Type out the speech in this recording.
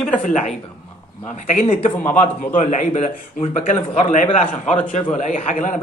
كبيرة في اللعيبة، ما محتاجين نتفق مع بعض في موضوع اللعيبة ده، ومش بتكلم في حوار اللعيبة ده عشان حوار تشافي ولا اي حاجة، لا أنا.